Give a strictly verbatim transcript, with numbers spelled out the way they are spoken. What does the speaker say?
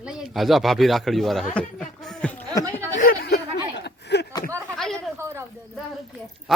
હા, જો આ ભાભી રાખડી વાળા હતો. દસ રૂપિયા.